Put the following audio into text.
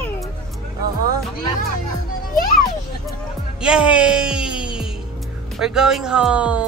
Uh-huh. Yay! Yay! We're going home.